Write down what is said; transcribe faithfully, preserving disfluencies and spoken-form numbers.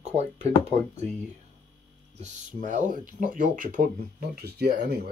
Quite pinpoint the the smell. It's not Yorkshire pudding, not just yet anyway.